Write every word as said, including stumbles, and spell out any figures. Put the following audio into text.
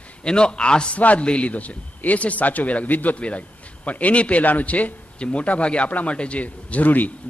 એનો આસ્વાદ લઈ લીધો છે, એ છે સાચો વૈરાગ્ય, વિદ્વત વૈરાગ્ય. પણ એની પહેલાનું છે જે મોટા ભાગે આપણા માટે જે જરૂરી.